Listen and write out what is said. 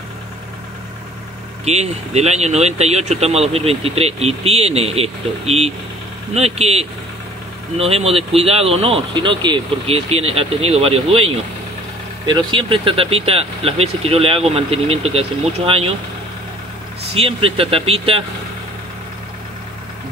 Que es del año 98, estamos a 2023 y tiene esto. Y no es que nos hemos descuidado, no, sino que porque ha tenido varios dueños. Pero siempre esta tapita, las veces que yo le hago mantenimiento, que hace muchos años, siempre esta tapita.